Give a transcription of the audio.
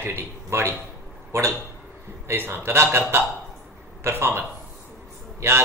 Activity, பாடி, உடல். ததா கர்த்தா, பெர்ஃபார்மர். யார்?